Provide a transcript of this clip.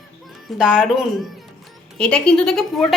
দারুণ। এটা কিন্তু তোকে পুরোটা।